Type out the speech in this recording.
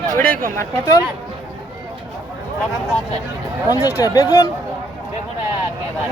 ওইটাই কম। আর পটল 50 টাকা। বেগুন?